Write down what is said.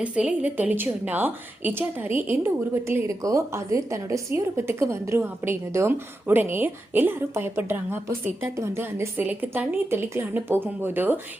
சிலையில தெளிச்சோன்னா இச்சாதாரி எந்த உருவத்தில் இருக்கோ அது தன்னோட சுயரூபத்துக்கு வந்துடும் அப்படின்னதும் உடனே எல்லாரும் பயப்படுறாங்க. அப்போ சித்தார்த் வந்து அந்த சிலைக்கு தண்ணியை தெளிக்கலான்னு போகும்போது